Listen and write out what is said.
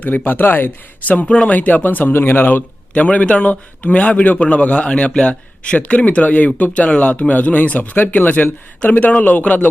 पात्र आहेत, संपूर्ण माहिती आपण समजून घेणार आहोत. त्यामुळे मित्रांनो, तुम्ही हा व्हिडिओ पूर्ण बघा आणि आपल्या शेतकरी मित्र या यूट्यूब चॅनलला तुम्ही अजूनही सबस्क्राईब केलं नसेल तर मित्रांनो, लवकरात लवकर.